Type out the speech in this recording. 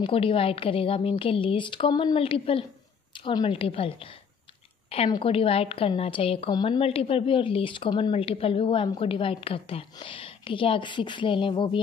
को डिवाइड करेगा, मीन के least common multiple और मल्टीपल एम को डिवाइड करना चाहिए, कॉमन मल्टीपल भी और least common multiple भी, वो एम को डिवाइड करता है, ठीक है। अगर 6 ले लें वो भी।